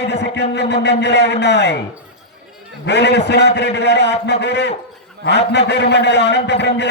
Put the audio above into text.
5 సెకండ్లు ముందంజలో ఉన్నాయి. గోలి విశ్వనాథ్ రెడ్డి గారు, ఆత్మకూరు మండలం, అనంతపురం జిల్లా.